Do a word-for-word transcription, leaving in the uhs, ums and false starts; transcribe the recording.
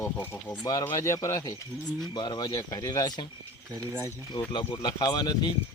ઓહો હો હો, બાર વાગ્યા પરાથી બાર વાગ્યા ઘરે રાશે. ઘરે જાય છે. રોટલા બોટલા ખાવા નથી.